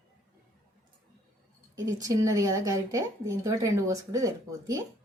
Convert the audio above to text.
ఇది చిన్నది కదా గరిటె, దీంతో 2 పోసుకుంటే సరిపోద్ది.